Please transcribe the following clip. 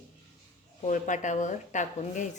पोळपाटावर टाकून घ्यायचं.